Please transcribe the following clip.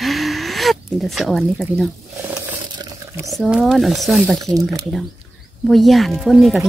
เป็นตาสะออนนี่ค่ะพี่น้อง อ่อนซ้อน อ่อนซ้อนปลาเข็งค่ะพี่น้อง บ่ย้านคนนี่ค่ะพี่